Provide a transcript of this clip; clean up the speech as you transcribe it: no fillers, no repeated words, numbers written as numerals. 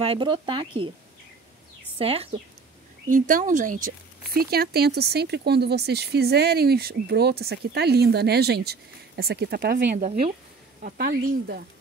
Vai brotar aqui, certo? Então, gente, fiquem atentos sempre quando vocês fizerem o broto. Essa aqui tá linda, né, gente? Essa aqui tá pra venda, viu? Ela tá linda.